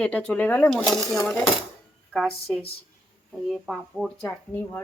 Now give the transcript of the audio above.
এটা চলে গেলে মোটামুটি আমাদের কাজ শেষ। এই পাঁপড় চাটনি।